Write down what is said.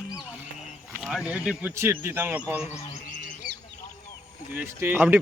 ஆடு எப்படி பிடிச்சி எப்படி தாங்க போகணும். இது வெஸ்ட்டு. அப்படி.